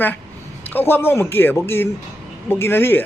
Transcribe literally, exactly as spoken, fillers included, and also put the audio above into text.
ไหมเขาความลงเมื่อกี้บ่กินบ่กินนาทีอะ